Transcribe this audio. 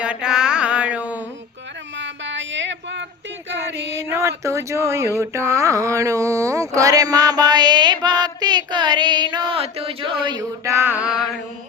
અટાણું. કર્માબાઈએ ભક્તિ કરી નહોતું જોયું ટાણું. કર્માબાએ ભક્તિ કરી નહોતું જોયું ટાણું.